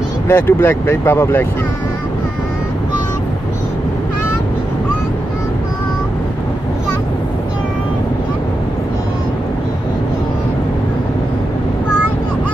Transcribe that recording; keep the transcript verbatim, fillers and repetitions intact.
Nee, doe Black, Baba Blackie.